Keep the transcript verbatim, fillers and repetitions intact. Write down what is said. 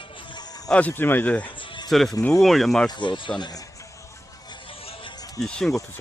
아쉽지만 이제 절에서 무공을 연마할 수가 없다네. 이 신고투.